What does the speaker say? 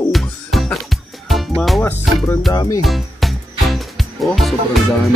Mawas, sobrang dami. Oh, sobrang dami.